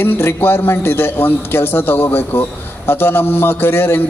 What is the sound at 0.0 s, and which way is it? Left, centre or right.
A man's voice, left.